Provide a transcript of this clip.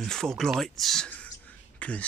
Fog lights, because